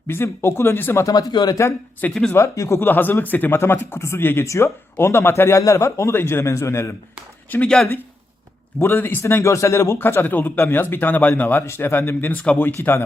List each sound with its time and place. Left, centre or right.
0.1 s speech: left
1.0 s speech: left
2.3 s speech: left
2.8 s speech: left
4.4 s speech: left
7.5 s speech: left
8.8 s speech: left
9.2 s speech: left
11.6 s speech: left